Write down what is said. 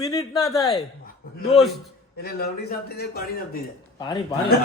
Minute ના થાય દોસ્ત. એટલે લવલી સાફ થઈ જાય, પાણી સાફ થઈ જાય. પાણી પાણી.